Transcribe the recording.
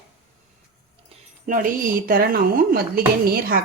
ನೋಡಿ, ಈ ಥರ ನಾವು ಮೊದಲಿಗೆ ನೀರು.